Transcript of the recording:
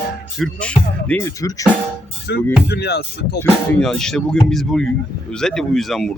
Türk neydi Türk? Türk Bugün dünyası Türk dünya işte bugün biz bu özellikle bu yüzden.